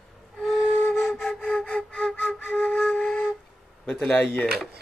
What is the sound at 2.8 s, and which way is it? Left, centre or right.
Flute, left.